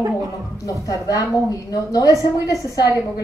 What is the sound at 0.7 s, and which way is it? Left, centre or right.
A woman's voice, left.